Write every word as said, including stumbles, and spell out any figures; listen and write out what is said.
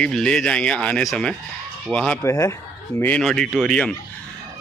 ले जाएंगे आने समय। वहाँ पे है मेन ऑडिटोरियम।